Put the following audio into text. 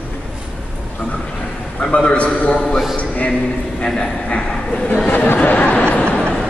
My mother is 4 foot 10 and a half.